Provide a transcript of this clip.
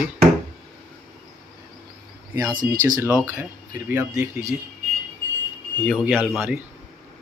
यहाँ से नीचे से लॉक है, फिर भी आप देख लीजिए। ये हो गया अलमारी।